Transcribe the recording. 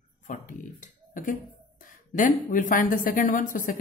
48. Okay, then we will find the second one. So second